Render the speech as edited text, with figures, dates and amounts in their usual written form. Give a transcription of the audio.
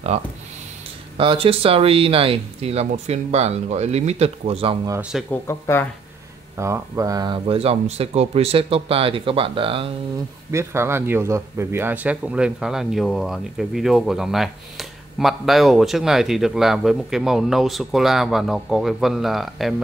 Đó. Chiếc series này thì là một phiên bản gọi limited của dòng Seiko Cocktail. Đó, và với dòng Seiko Presage Cocktail thì các bạn đã biết khá là nhiều rồi, bởi vì iSet cũng lên khá là nhiều những cái video của dòng này. Mặt dial của chiếc này thì được làm với một cái màu nâu sô cô la và nó có cái vân là.